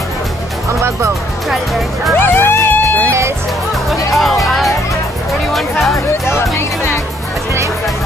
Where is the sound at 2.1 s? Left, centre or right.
Left.